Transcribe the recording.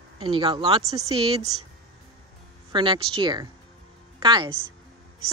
And you got lots of seeds for next year. Guys,